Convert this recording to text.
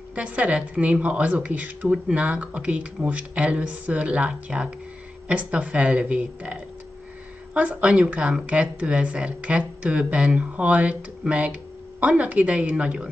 De szeretném, ha azok is tudnák, akik most először látják ezt a felvételt. Az anyukám 2002-ben halt meg, annak idején nagyon